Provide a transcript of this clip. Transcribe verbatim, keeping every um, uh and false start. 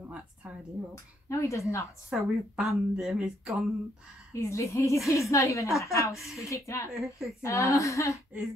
Doesn't like to tidy up. No, he does not. So we've banned him. He's gone. He's he's, he's not even in the house. We kicked him out. Kicked him out. Um, He's